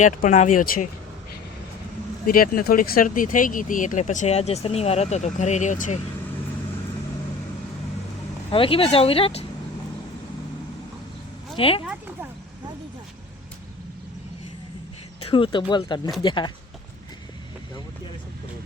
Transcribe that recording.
વિરાટ પણ આવ્યો છે. વિરાટને થોડીક શરદી થઈ ગઈ હતી, એટલે પછી આજે શનિવાર હતો તો ઘરે રહ્યો છે. હવે કેમ જાવ વિરાટ? હે, તું તો બોલતો જ ન જા.